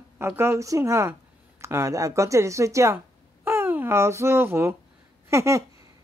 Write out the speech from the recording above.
好高兴哈！啊，阿公这里睡觉，啊，好舒服，嘿嘿。